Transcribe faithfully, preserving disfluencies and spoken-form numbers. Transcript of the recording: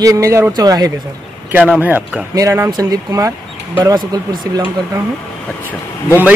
ये मेजा रोड चौराहे पे सर। क्या नाम है आपका? मेरा नाम संदीप कुमार, बरवा शुक्लपुर से बिलोंग करता हूँ। अच्छा, मुंबई।